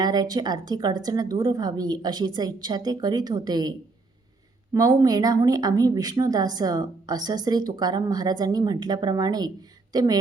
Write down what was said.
येणाऱ्याची आर्थिक अडचण दूर व्हावी अशीच इच्छा ते करीत होते. मऊ मेणाहुनी आम्ही विष्णुदास असं श्री तुकाराम महाराजांनी म्हटल्याप्रमाणे ते.